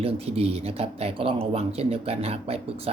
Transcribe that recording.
เรื่องที่ดีนะครับ แต่ก็ต้องระวังเช่นเดียวกันหากไปปรึกษา